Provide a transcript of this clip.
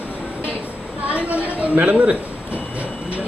Madam గారు.